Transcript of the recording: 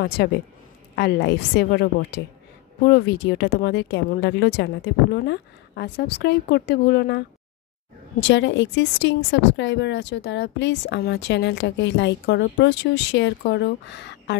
বাঁচাবে, আর লাইফ সেভারও বটে। পুরো ভিডিওটা তোমাদের কেমন লাগলো জানাতে ভুলো না, আর সাবস্ক্রাইব করতে ভুলো না। যারা এক্সিস্টিং সাবস্ক্রাইবার আছো তারা প্লিজ আমার চ্যানেলটাকে লাইক করো, প্রচুর শেয়ার করো, আর।